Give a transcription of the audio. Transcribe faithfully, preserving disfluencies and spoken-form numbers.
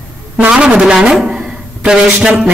നാളെ മുതലാണ് പ്രവേശനം.